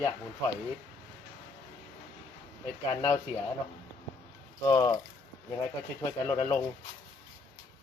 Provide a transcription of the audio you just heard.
ยะมูลฝอย เป็นการเน่าเสียเนาะ ก็ยังไงก็ช่วยๆกันรณรงค์